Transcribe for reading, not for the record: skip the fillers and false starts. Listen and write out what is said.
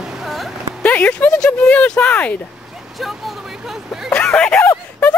Huh? That you're supposed to jump to the other side. You can't jump all the way across there. I know. That's